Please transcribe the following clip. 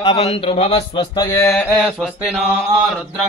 अवन्तु भव स्वस्तये स्वस्ति नो रुद्रः।